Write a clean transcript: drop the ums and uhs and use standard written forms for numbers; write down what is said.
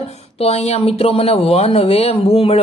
તો અહીંયા મિત્રો મને one way move મળ્યો.